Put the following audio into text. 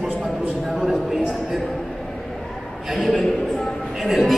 Los patrocinadores, voy a ese tema. Y hay eventos en el